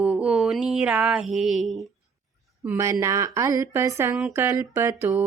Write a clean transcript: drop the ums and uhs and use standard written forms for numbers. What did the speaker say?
ओनी राहे. मना अल्प संकल्प तो.